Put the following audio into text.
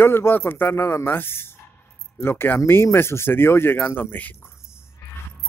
Yo les voy a contar nada más lo que a mí me sucedió llegando a México.